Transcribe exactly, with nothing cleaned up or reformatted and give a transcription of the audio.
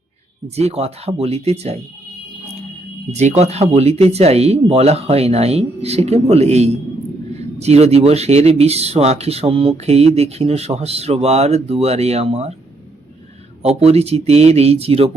যে কথা বলিতে চাই, যে কথা বলিতে চাই বলা হয় নাই, সে কেবল এই: চিরদিবসের বিশ্ব আঁখি সম্মুখেই দেখিনু সহস্রবার দুয়ারে আমার। অপরিচিতের এই চির।